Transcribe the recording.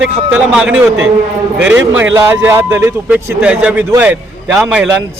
एक हप्त्याला मागणी होते. गरीब महिला ज्या दलित उपेक्षित आहेत, ज्या विधवा आहेत, त्या महिलांची.